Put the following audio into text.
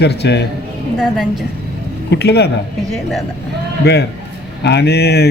चर्चा आहे? दादांच्या. कुठलं दादा? विजय दादा. बर, आणि.